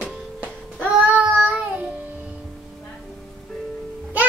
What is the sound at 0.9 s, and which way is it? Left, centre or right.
Child singing, centre.